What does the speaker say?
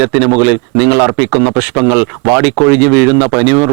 മുകളിൽ നിങ്ങൾ അർപ്പിക്കുന്ന പുഷ്പങ്ങൾ വാടിക്കൊഴിഞ്ഞു വീഴുന്ന പനിനീർ.